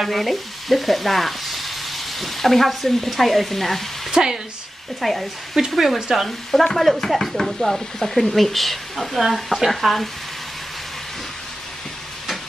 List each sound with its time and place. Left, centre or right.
0.1 s frying: centre
4.1 s speech: centre
5.0 s speech: centre